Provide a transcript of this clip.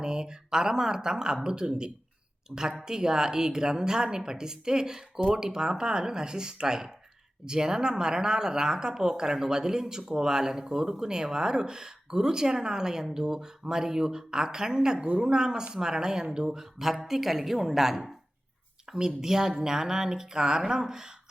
పరమార్థం అబ్బుతుంది. భక్తిగా ఈ గ్రంథాన్ని పఠిస్తే కోటి పాపాలు నశిస్తాయి. జనన మరణాల రాకపోకలను వదిలించుకోవాలని కోరుకునేవారు గురుచరణాలయందు మరియు అఖండ గురునామస్మరణయందు భక్తి కలిగి ఉండాలి. మిథ్యా జ్ఞానానికి కారణం.